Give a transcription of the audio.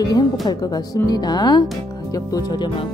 행복할 것 같습니다. 가격도 저렴하고.